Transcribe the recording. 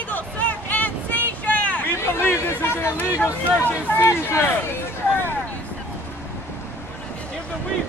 Search and seizure! We believe this is an illegal search and seizure. Give the